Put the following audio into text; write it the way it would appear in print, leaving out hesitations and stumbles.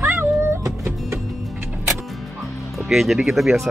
Oke, jadi kita biasa.